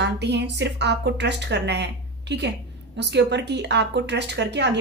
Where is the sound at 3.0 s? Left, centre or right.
Right.